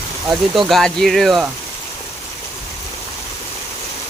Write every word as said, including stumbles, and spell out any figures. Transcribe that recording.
હજુ તો ગાજી રહ્યો.